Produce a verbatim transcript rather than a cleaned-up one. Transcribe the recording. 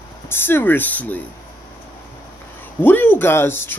Seriously. What are you guys